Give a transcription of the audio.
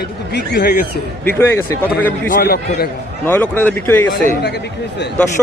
এটা তো বিক্রি হয়ে গেছে। বিক্রি হয়ে গেছে। কত টাকা বিক্রি হয়েছে? 9 লক্ষ টাকা। 9 লক্ষ টাকা বিক্রি হয়ে গেছে। দর্শক।